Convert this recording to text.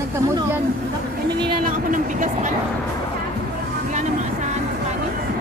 Kamo dyan. Bumili na lang ako ng bigas pala. Wala na maasahan ng kanin.